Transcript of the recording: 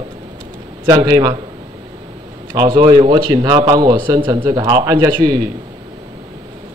这样可以吗？好，所以我请他帮我生成这个，好，按下去。